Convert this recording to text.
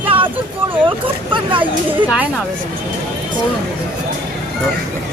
अजून कोण ओळखत पण नाहीये. काय नाव आहे त्यांचं? कोण होते ते?